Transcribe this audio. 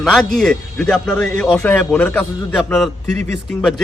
না গিয়ে যদি আপনারা এই অসহায় বোনের কাছে যদি আপনারা থ্রি পিস কিংবা যে